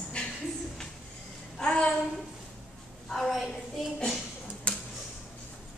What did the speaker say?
All right, I think.